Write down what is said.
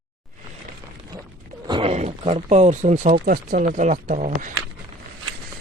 खडपावरसून सावकाश चालत लागता बाबा.